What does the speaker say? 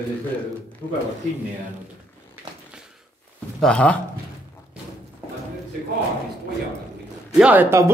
See tugevalt kinni jäänud. Ahah. See kaar vist hoiab. Jaa, et ta.